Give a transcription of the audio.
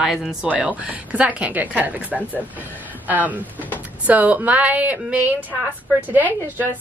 And soil, because that can get kind of expensive. So my main task for today is just